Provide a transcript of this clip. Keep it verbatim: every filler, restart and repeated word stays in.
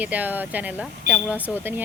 त्या चॅनलला, त्यामुळं असं होतं. आणि.